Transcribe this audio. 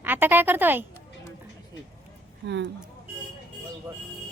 आता काय करतो आई? हां.